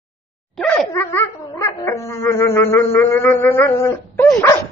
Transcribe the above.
Get it.